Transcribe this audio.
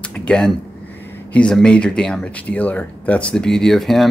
Again, he's a major damage dealer. That's the beauty of him.